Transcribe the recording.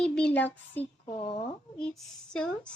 Biloxi ko. It's so